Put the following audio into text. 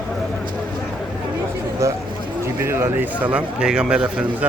Burada Cibril Aleyhisselam Peygamber Efendimiz'e.